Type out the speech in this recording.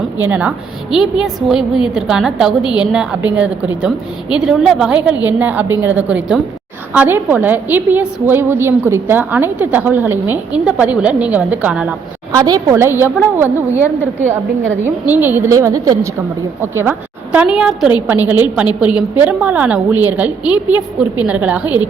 என்னன்னா, இபிஎஸ் ஓய்வூதியத்திற்கான தகுதி என்ன அப்படிங்கிறது குறித்தும், இதில் உள்ள வகைகள் என்ன அப்படிங்கிறது குறித்தும், அதே போல் இபிஎஸ் ஓய்வூதியம் குறித்த அனைத்து தகவல்களையுமே இந்த பதிவில் நீங்கள் வந்து காணலாம். அதே போல் எவ்வளவு வந்து உயர்ந்திருக்கு அப்படிங்கிறதையும் நீங்கள் இதிலே வந்து தெரிஞ்சுக்க முடியும். ஓகேவா? தனியார் துறை பணிகளில் பணிபுரியும் பெரும்பாலான ஊழியர்கள் இபிஎஃப் உறுப்பினர்களாக.